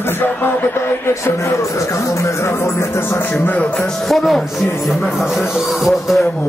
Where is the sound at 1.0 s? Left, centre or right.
Left.